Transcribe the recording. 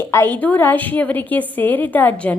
ಐದು ರಾಶಿಯವರಿಗೆ ಸೇರಿದ.